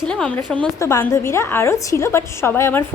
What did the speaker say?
আমরা সমস্ত বান্ধবীরা আরও ছিল, বাট সবাই আমার।